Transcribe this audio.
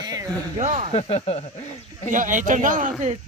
Yog es tso nrab.